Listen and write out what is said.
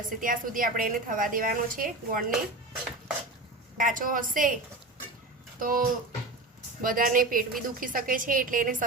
ત્યાં સુધી આપણે એને થવા દેવાનો છે ગોળને. કાચો હશે તો બધાને પેટ બી દુખી શકે છે, એટલે એને.